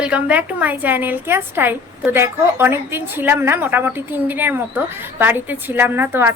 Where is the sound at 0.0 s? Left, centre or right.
Centre.